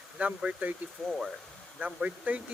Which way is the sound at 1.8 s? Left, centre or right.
Centre.